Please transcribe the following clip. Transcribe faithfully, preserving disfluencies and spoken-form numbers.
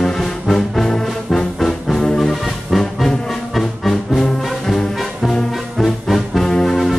(no speech)